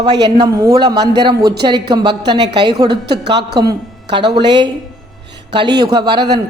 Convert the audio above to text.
என்னும் மூல மந்திரம் உச்சரிக்கும் பக்தனை கைகொடுத்து காக்கும் கடவுளே, கலியுக வரதன்.